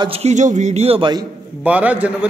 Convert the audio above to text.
आज की जो वीडियो है भाई 12 जनवरी।